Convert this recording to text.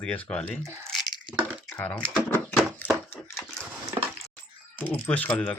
వేసుకోవాలి కారం, ఉప్పు వేసుకోవాలి.